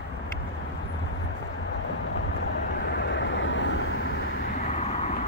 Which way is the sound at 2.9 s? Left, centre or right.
Left.